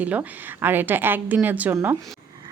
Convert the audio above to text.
আর এটা একদিনের জন্য।